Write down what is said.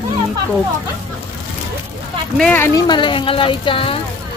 มีกบ แม่อันนี้แมลงอะไรจ๊ะ?